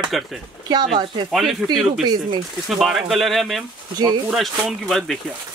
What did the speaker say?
करते हैं। क्या बात है, ओनली 50 रुपीज में। इसमें 12 कलर है मैम और पूरा स्टोन की वर्क देखिए आप।